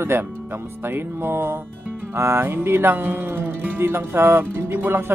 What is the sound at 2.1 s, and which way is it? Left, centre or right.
Speech, right.